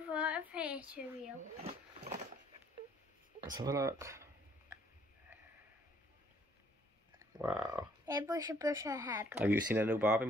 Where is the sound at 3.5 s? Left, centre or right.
Centre.